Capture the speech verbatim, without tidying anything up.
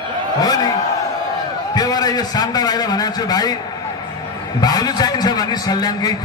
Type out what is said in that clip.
हो नि। त्यो भएर यो शान्त भाइलाई भनेको छु, भाइ भाउजू चाहिन्छ भने सल्यानकै।